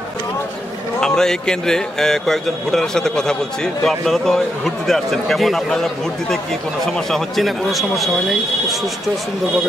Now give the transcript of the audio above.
আমরা এই কেন্দ্রে কয়েকজন ভোটারের সাথে কথা বলছি। তো আপনারা তো ভোট দিতে আসছেন, কেমন আপনারা ভোট দিতে কি কোনো সমস্যা হচ্ছে না? কোনো সমস্যা হয় নাই, খুব সুষ্ঠু সুন্দরভাবে।